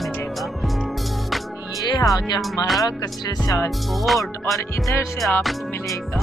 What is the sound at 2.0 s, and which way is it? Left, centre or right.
Speech, left.